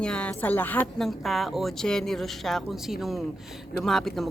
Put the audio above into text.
Niya sa lahat ng tao, generous siya kung sinong lumapit na.